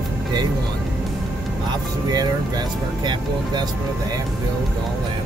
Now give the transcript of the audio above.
From day one. Obviously, we had our investment, our capital investment of the app build and all that.